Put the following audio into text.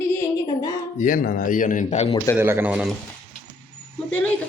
ಹೆಂಗೆ ಕಂದ? ಏನು ನಾನು, ಅಯ್ಯೋ, ನೀನು ಬ್ಯಾಗ್ ಮುಟ್ಟೋದಿಲ್ಲ ಕಣವ ನಾನು. ಮತ್ತೆಲ್ಲೋಯ್ತು?